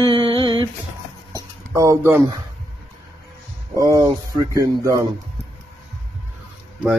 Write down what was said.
All done. All freaking done.